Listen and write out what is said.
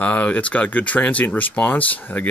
It's got a good transient response.